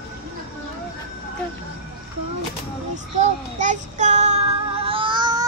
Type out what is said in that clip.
Go, go, let's go, let's go.